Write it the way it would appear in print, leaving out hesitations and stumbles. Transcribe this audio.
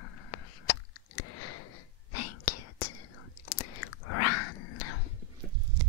Thank you to Run.